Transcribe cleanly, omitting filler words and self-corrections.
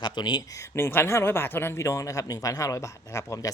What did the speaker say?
ครับตัวนี้ 1,500 บาทเท่านั้นพี่น้องนะครับ 1,500 บาทนะครับพร้อมจะ